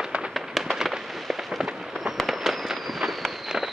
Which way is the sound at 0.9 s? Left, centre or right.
Centre.